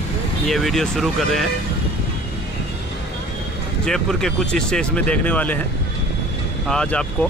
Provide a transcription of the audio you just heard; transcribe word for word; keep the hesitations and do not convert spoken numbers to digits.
ये वीडियो शुरू कर रहे हैं। जयपुर के कुछ हिस्से इसमें देखने वाले हैं आज आपको।